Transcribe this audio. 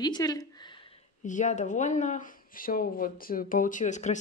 Я довольна, все вот получилось красиво.